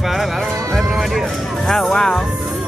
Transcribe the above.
I have no idea. Oh, wow.